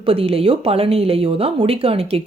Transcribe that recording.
திருப்பதியிலேயோ பழனியிலேயோ தான் முடிக்காணிக்கை.